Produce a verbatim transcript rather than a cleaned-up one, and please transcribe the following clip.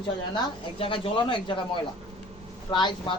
বোঝা যায় না, এক জায়গায় জ্বলানো, এক জায়গায় ময়লা। প্রাইস।